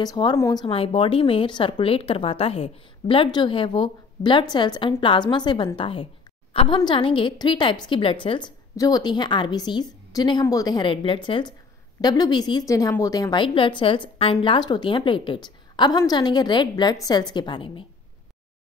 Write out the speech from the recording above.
Hormones हमारी body में circulate करवाता है। ब्लड जो है वो blood cells and plasma से बनता है। अब हम जानेंगे 3 टाइप्स की ब्लड सेल्स जो होती हैं आरबीसीज, जिन्हें हम बोलते हैं red blood cells, WBCs जिन्हें हम बोलते हैं white blood cells and last होती हैं प्लेटलेट्स। अब हम जानेंगे red blood cells के बारे में।